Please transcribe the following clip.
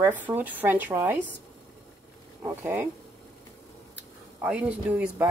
Breadfruit French fries. Okay. All you need to do is buy.